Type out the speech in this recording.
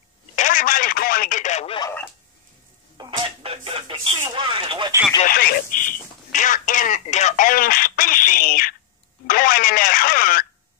Everybody's going to get that water. But the key word is what you just said. They're in their own species going in that herd.